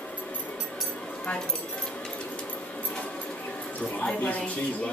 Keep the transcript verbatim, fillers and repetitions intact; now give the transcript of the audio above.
Bye, Pink. Bye, Piece of cheese.